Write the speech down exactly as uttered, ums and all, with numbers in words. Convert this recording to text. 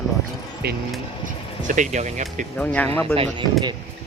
ลอด เป็นสเปคเดียวกันครับตึก เดี๋ยวยางมาเบิ่ง ใส่ในกรุงเทพ